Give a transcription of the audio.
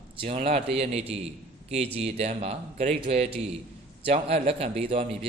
ဇွန်လ 1 ရက်နေ့ထိ KG အတန်းမှ ဂရိတ် 12 အထိ ကျောင်းအပ်လက်ခံပေးသွားမည်ဖြစ်။